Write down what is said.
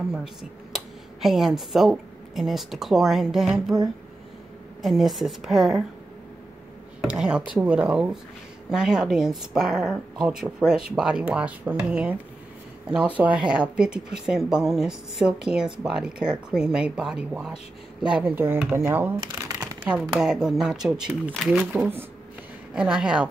Mercy. Hand soap, and it's the Chlorine Denver, and this is Pear. I have two of those. And I have the Inspire Ultra Fresh Body Wash for men. And also I have 50% bonus Silkience Body Care Cream A Body Wash, Lavender and Vanilla. I have a bag of Nacho Cheese Bugles. And I have